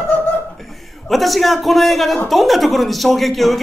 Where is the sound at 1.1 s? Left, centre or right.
Centre.